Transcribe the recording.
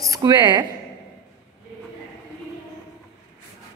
Square.